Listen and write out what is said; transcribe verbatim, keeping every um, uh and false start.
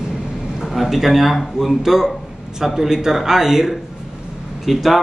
Perhatikan ya, untuk satu liter air kita